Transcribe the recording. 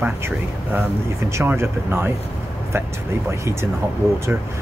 Battery that you can charge up at night effectively by heating the hot water.